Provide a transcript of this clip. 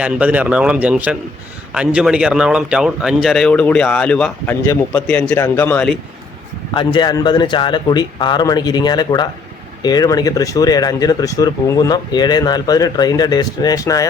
50-ന് Ernakulam junction, 5 മണിക്ക് Ernakulam town, 5:30-യോടുകൂടി Aluva, 5:35-ന് Angamaly, 5:50-ന് Chalakudy, 6 മണിക്ക് ഇരിങ്ങാലക്കുട, 7 മണിക്ക് തൃശ്ശൂർ, 7:05-ന് തൃശ്ശൂർ പൂങ്കുന്നം, 7:40-ന് ട്രെയിനിന്റെ ഡെസ്റ്റിനേഷനായ.